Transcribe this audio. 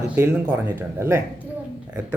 ആദ്യത്തേൽ നിന്നും കുറഞ്ഞിട്ടുണ്ട് അല്ലേ? എത്ര?